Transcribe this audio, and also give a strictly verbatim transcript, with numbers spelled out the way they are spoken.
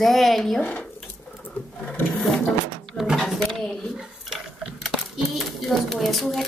De helio. Voy a tomar los globitos de helio y los voy a sujetar.